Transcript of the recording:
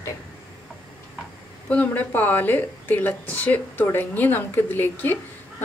ഇപ്പോൾ നമ്മുടെ പാല് തിളച്ച് തുടങ്ങി. നമുക്കിതിലേക്ക്